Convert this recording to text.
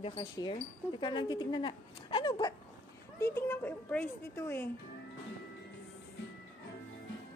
The cashier? Teka lang, titignan na. Ano ba? Titignan ko yung price nito eh.